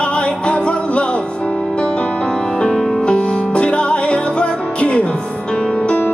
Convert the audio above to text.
I ever love? Did I ever give?